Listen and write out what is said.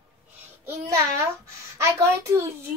And now I'm going to